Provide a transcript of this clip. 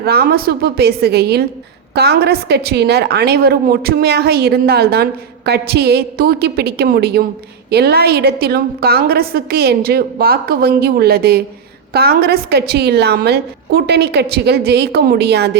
ராமசுப்பு பேசுகையில், காங்கிரஸ் கட்சியினர் அனைவரும் ஒற்றுமையாக இருந்தால்தான் கட்சியை தூக்கி பிடிக்க முடியும். எல்லா இடத்திலும் காங்கிரசுக்கு என்று வாக்கு வங்கி உள்ளது. காங்கிரஸ் கட்சி இல்லாமல் கூட்டணி கட்சிகள் ஜெயிக்க முடியாது.